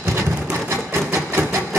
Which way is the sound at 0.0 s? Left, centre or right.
Right.